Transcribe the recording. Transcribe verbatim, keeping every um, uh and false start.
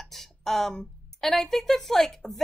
Um, and I think that's like